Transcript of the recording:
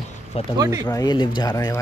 पतंग लूट रहा है, ये लिफ्ट जा रहा है।